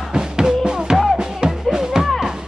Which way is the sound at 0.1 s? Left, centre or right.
Right.